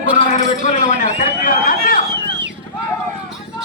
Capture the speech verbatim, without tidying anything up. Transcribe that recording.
పెట్టుకుని నిలబడినారు. కరెక్ట్ గా.